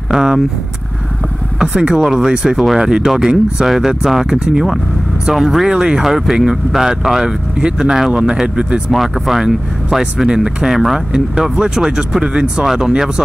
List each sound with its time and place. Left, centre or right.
0.1 s speech: centre
1.6 s speech: centre
8.9 s speech: centre